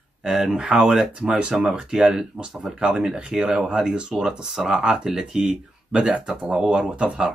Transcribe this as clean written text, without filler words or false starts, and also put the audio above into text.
محاولة ما يسمى باغتيال مصطفى الكاظمي الأخيرة، وهذه صورة الصراعات التي بدأت تتطور وتظهر.